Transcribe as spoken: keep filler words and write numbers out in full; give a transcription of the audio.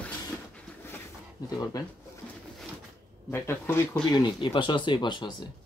নিতে পারবেন। ব্যাগটা খুবই খুবই ইউনিক, এই পাশে আছে, এই পাশে আছে।